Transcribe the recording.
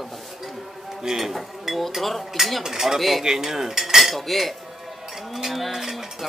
Nih. Oh, telur isinya apa nih? Ada togenya. Toge.